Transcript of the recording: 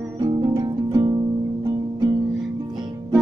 Di.